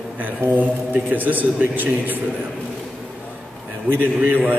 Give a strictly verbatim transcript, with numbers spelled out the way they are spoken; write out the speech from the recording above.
at home, because this is a big change for them. And we didn't realize.